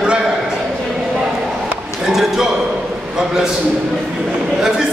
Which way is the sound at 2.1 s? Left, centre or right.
Centre.